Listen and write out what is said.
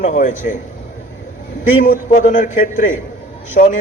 হয়েছে। ডিম উৎপাদনের ক্ষেত্রে।